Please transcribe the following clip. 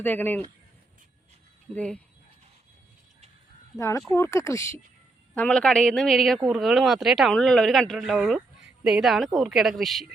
കൊടുത്തേക്കണേന്ന്. ഇതേ ഇതാണ് കൂർക്ക കൃഷി. നമ്മൾ കടയിൽ നിന്ന് മേടിക്കുന്ന കൂർക്കകൾ മാത്രമേ ടൗണിലുള്ളവർ കണ്ടിട്ടുണ്ടാവുള്ളൂ. ഇതാണ് കൂർക്കയുടെ കൃഷി.